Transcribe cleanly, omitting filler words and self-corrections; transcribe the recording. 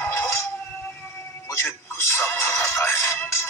मुझे गुस्सा बहुत आता है।